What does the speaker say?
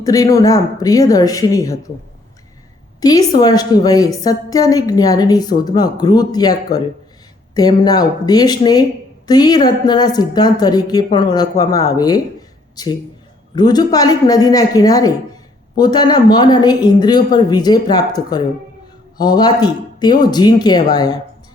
પુત્રીનું નામ પ્રિયદર્શિની હતું. 30 વર્ષની વયે સત્ય અને જ્ઞાનની શોધમાં ગૃહ ત્યાગ કર્યો. તેમના ઉપદેશને ત્રિરત્નના સિદ્ધાંત તરીકે પણ ઓળખવામાં આવે છે. ઋજુપાલિક નદીના કિનારે પોતાના મન અને ઇન્દ્રિયો પર વિજય પ્રાપ્ત કર્યો હોવાથી તેઓ જીન કહેવાયા.